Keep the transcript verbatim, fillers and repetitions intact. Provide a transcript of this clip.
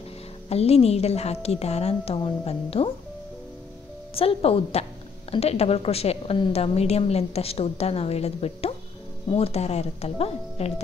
ಅಲ್ಲಿ ನೀಡಲ್ ಹಾಕಿ ದಾರಾನ ತೊಗೊಂಡು ಬಂದು ಸ್ವಲ್ಪ ಉದ್ದ, ಅಂದರೆ ಡಬಲ್ ಕ್ರೋಶೆ ಒಂದು ಮೀಡಿಯಮ್ ಲೆಂತಷ್ಟು ಉದ್ದ ನಾವು ಎಳೆದ್ಬಿಟ್ಟು ಮೂರು ದಾರ ಇರುತ್ತಲ್ವ, ಎರಡು.